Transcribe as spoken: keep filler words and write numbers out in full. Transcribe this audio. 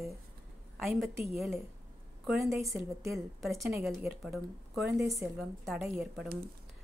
ஐம்பத்தி ஏழு. குழந்தை செல்வத்தில் பிரச்சனைகள் ஏற்படும். குழந்தை செல்வம் தடை ஏற்படும்.